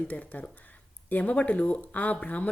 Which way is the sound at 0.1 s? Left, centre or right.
Left.